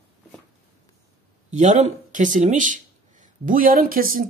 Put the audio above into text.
Yarım kesilmiş. Bu yarım